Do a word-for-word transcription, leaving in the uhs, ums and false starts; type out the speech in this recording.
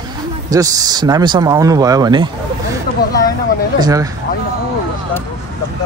जस नामीसम्म आउनुभयो भने।